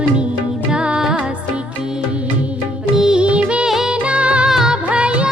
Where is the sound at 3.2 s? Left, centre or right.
Right.